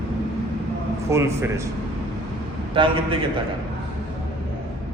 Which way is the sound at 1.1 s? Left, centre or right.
Centre.